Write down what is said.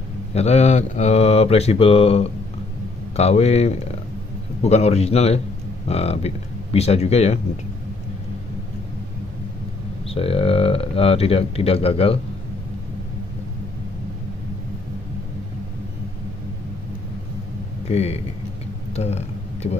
Ternyata fleksibel KW bukan original ya. Bisa juga ya. Saya tidak gagal. Oke, kita coba.